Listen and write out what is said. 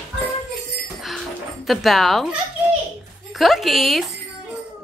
The bell. Cookies. Cookies?